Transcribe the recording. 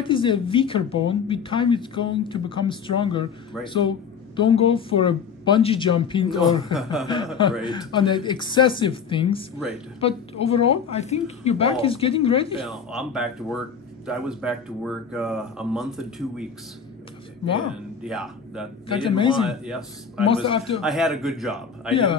Is a weaker bone. With time, it's going to become stronger. Right. So don't go for a bungee jumping or on excessive things. Right. But overall, I think your back is getting ready. You know, I'm back to work. I was back to work a month and 2 weeks. Wow. And yeah, that That's amazing. Yes, I had a good job. I didn't